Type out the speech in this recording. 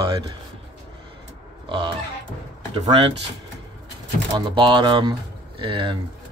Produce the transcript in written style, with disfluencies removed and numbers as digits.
Devriendt on the bottom and